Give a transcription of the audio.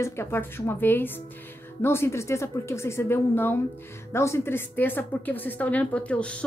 Porque a porta fechou uma vez. Não se entristeça porque você recebeu um não. Não se entristeça porque você está olhando para o teu